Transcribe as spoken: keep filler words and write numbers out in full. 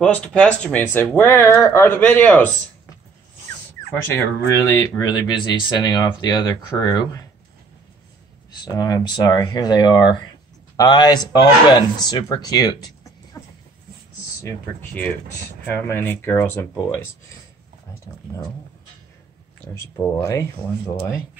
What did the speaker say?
Supposed to pester me and say, where are the videos? Unfortunately, I'm really, really busy sending off the other crew. So I'm sorry. Here they are. Eyes open. Super cute. Super cute. How many girls and boys? I don't know. There's a boy. One boy.